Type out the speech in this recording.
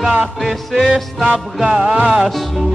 Κάθεσαι στα αυγά σου.